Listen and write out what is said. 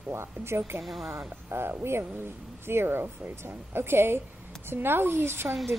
joking around. We have zero free time. Okay, so now he's trying to